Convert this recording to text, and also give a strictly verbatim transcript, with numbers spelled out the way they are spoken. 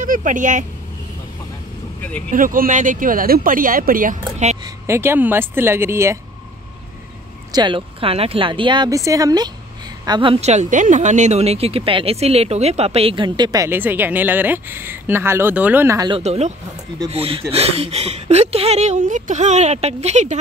कोई पड़िया है, रुको मैं देख के बता दूँ, पड़िया है, पड़िया है। ये क्या मस्त लग रही है। चलो खाना खिला दिया अब इसे हमने, अब हम चलते हैं नहाने धोने, क्योंकि पहले से लेट हो गए। पापा एक घंटे पहले से कहने लग रहे हैं नहा लो धो लो नहा लो धो लो। सीधे गोली चले। कह रहे होंगे कहाँ अटक गए।